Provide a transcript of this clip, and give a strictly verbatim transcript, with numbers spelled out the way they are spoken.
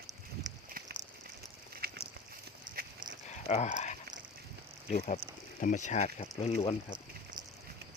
อ่า ดูครับธรรมชาติครับล้วนๆครับ